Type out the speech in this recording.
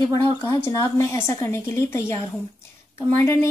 बढ़ा और कहा, जनाब, मैं ऐसा करने के लिए तैयार हूँ। कमांडर ने।